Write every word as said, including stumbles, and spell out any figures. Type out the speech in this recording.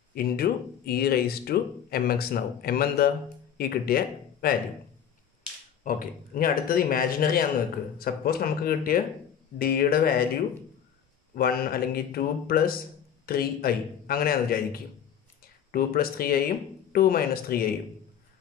Into e raise to m x എന്നാവും. M എന്താ? ഈ കിട്ടിയ വാല്യൂ. ഓക്കെ, ഇനി അടുത്തത് ഇമാജിനറി ആണെന്ന് വെക്ക്. സപ്പോസ് നമുക്ക് കിട്ടിയ ഡിയുടെ വാല്യൂ വൺ അല്ലെങ്കിൽ two plus three I അങ്ങനെയാണെന്ന് വിചാരിക്കും. Two plus three ഐയും to minus three ഐയും.